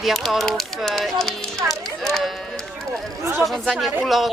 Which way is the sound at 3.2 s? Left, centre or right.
Right.